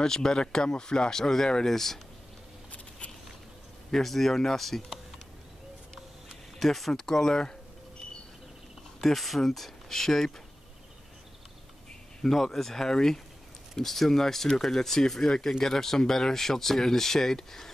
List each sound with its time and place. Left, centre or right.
0.0 s speech: centre
3.9 s speech: centre
6.6 s speech: centre
9.0 s speech: centre
12.2 s speech: centre